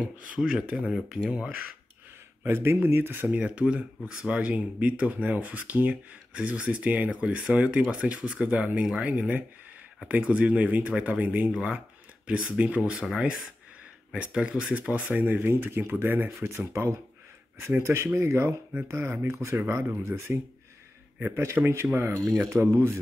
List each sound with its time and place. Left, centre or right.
0.4 s speech: centre
2.4 s speech: right; by 13.0 s centre
14.1 s speech: centre
16.3 s speech: right